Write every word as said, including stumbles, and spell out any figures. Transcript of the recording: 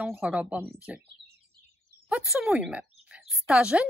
Chorobą wieku. Podsumujmy. Starzenie.